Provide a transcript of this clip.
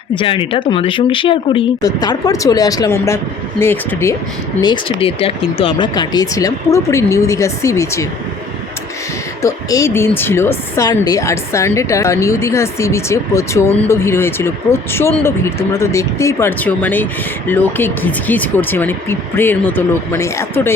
জার্নিটা তোমাদের সঙ্গে শেয়ার করি। তো তারপর চলে আসলাম আমরা next day. Next data কিন্তু আমরা কাটিয়েছিলাম পুরোপুরি নিউ দীঘা সি বিচে। তো এই দিন ছিল সানডে, আর সানডেটা নিউ দীঘা সি বিচে প্রচণ্ড ভিড় হয়েছিল, প্রচণ্ড ভিড়। তোমরা তো দেখতেই পারছো, মানে লোকে ঘিচঘিচ করছে, মানে পিঁপড়ের মতো লোক, মানে এতটাই।